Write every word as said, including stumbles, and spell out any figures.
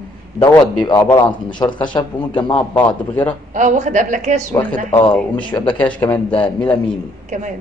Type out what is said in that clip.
دوت بيبقى عبارة عن نشاره خشب ومتجمعه ببعض بغيرها. آه، واخد ابلكاش من واخد آه، ومش ابلكاش كمان، ده ميلامين. كمان.